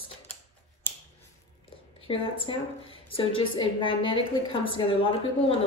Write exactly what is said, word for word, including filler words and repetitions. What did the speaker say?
Hear that snap? So just it magnetically comes together. A lot of people want to